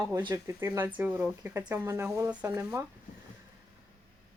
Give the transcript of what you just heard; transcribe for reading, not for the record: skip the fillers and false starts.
Хочу піти на ці уроки, хоча в мене голоса нема.